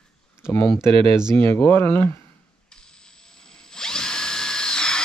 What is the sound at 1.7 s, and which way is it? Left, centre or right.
Speech, left.